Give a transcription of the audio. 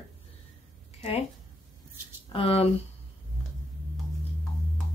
Okay.